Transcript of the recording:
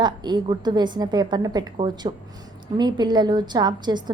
ఈ గుర్తు వేసిన పేపర్ను పెట్టుకోవచ్చు. మీ పిల్లలు చాప్ చేస్తున్న.